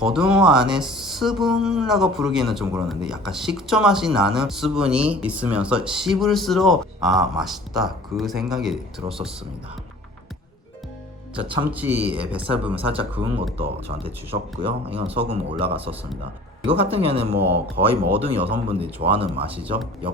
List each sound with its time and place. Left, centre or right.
0.0 s speech: centre
11.6 s speech: centre
12.0 s speech: centre
12.8 s speech: centre
13.6 s speech: right